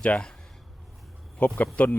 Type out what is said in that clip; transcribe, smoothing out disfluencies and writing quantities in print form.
จะ พบกับต้น